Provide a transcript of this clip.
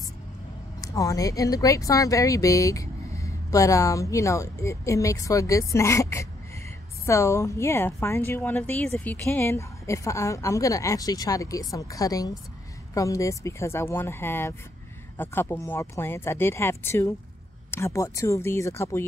On it, and the grapes aren't very big, but you know, it makes for a good snack. So yeah, find you one of these if you can. If I'm gonna actually try to get some cuttings from this because I want to have a couple more plants. I did have two. I bought two of these a couple years.